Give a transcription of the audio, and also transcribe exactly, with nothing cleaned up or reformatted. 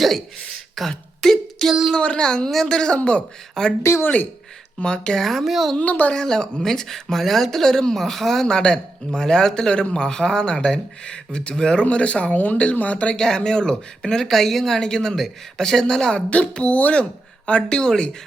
കത്തിക്കൽ എന്ന് പറഞ്ഞാൽ അങ്ങനത്തെ ഒരു സംഭവം അടിപൊളി. ക്യാമിയോ ഒന്നും പറയാനില്ല. മീൻസ് മലയാളത്തിലൊരു മഹാനടൻ, മലയാളത്തിലൊരു മഹാനടൻ വെറും ഒരു സൗണ്ടിൽ മാത്രമേ ക്യാമിയോ ഉള്ളൂ. പിന്നെ ഒരു കയ്യും കാണിക്കുന്നുണ്ട്. പക്ഷെ എന്നാലും അതുപോലും അടിപൊളി.